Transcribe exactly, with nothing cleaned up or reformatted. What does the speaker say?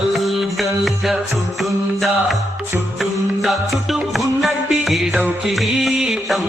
గల్గ చుట్టుందా చుట్టుందా చుట్టూ ఉన్నట్టి కిరీటం కిరీటం.